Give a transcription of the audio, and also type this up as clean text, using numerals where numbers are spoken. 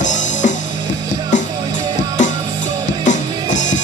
Já foi derramado sobre mim.